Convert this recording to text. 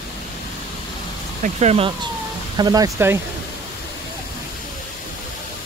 Thank you very much. Have a nice day.